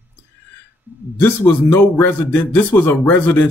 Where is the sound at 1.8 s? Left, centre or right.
Left.